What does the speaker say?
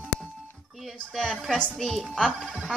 You just press the up.